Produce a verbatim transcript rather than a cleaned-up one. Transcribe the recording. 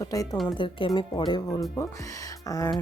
তোমাদেরকে আমি পরে বলবো। আর।